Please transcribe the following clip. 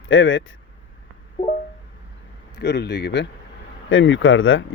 Evet. Görüldüğü gibi hem yukarıda.